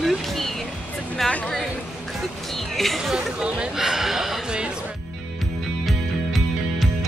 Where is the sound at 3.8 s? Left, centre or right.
Centre.